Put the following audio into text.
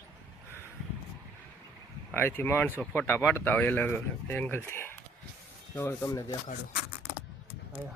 અહીંથી માણસો ફોટા પાડતા હોય અલગ અલગ એંગલથી. જો તમને દેખાડું. અહીંયા.